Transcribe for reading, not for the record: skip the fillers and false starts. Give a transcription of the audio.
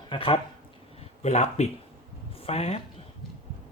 นะครับ เวลาปิด แฟบ